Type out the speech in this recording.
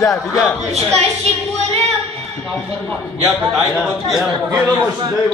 Bine. Pușcă și cureu. Ia, hai că mă duc eu.